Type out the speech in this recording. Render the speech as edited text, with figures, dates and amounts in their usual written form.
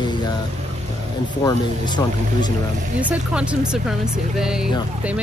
Inform a strong conclusion around. You said quantum supremacy. They